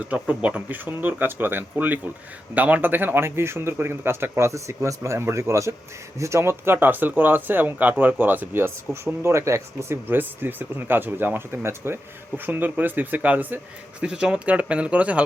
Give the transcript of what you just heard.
Top to bottom কি সুন্দর কাজ করা দেখেন, ফুললি ফুল। দামানটা দেখেন অনেক বেশি সুন্দর করে কিন্তু কাজটা করা আছে, sequence plus embroidery করা আছে। নিচে চমৎকার টার্সেল করা আছে এবং কাটওয়ার্ক করা আছে। বিয়াস খুব সুন্দর একটা এক্সক্লুসিভ ড্রেস। স্লিভসের পেছনে কাজ হবে জামার সাথে ম্যাচ করে, খুব সুন্দর করে স্লিভসের কাজ আছে। স্লিভসের চমৎকার একটা প্যানেল করা আছে।